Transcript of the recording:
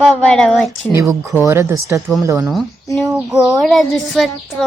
నీవు ఘోర దుష్టత్వములోను. నువ్వు ఘోర దుష్టత్వం.